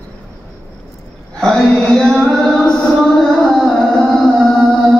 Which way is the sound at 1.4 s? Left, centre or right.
Centre.